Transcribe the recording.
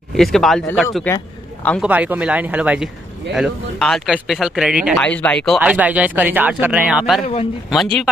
इसके बाल कट चुके हैं। अंकु भाई को मिला नहीं। हेलो भाई जी, हेलो। आज का स्पेशल क्रेडिट है आयुष भाई को। आयुष भाई जो है इसका रिचार्ज कर रहे हैं यहाँ पर 1 GB।